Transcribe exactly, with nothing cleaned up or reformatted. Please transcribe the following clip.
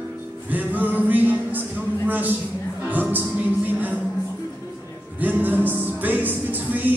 Memories come rushing up to meet me now. And in the space between.